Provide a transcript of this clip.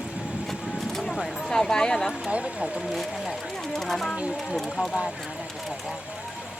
ต้องถอย ชาวไบค์อะเหรอ ไบไปถอยตรงนี้นั่นแหละตรงนั้นมันมีหลุมเข้าบ้านตรงนั้นอาจจะถอยได้